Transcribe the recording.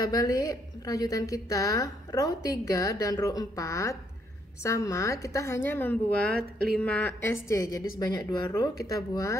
Balik rajutan kita, row 3 dan row 4 sama, kita hanya membuat 5 SC. Jadi sebanyak 2 row kita buat.